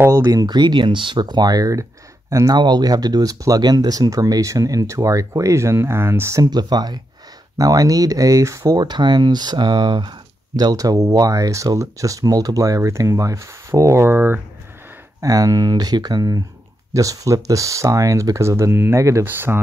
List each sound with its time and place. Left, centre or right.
0.1 s speech: right
6.4 s speech: right
7.5 s speech: right
8.8 s speech: right
15.2 s speech: right
19.2 s speech: right